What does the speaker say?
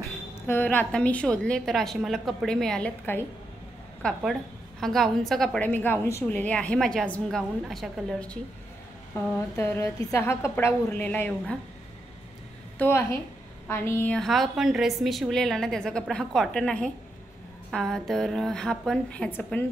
तर आता मी शोधले तर असे मला कपडे मिळालेत काही कापड. हा गाऊनचा कपडा आहे, मी गाऊन शिवलेली आहे माझी अजून गाऊन अशा कलरची. तर तिचा हा कपडा उरलेला एवढा तो आहे. आणि हा पण ड्रेस मी शिवलेला ना, त्याचा कपडा हा कॉटन आहे. तर हा पण ह्याचं पण.